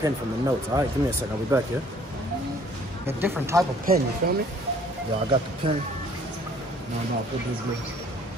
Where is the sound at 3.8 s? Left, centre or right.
Right.